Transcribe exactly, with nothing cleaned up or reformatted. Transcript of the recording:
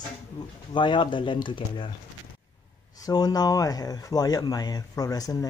Wire up the lamp together. So now I have wired my fluorescent lamp.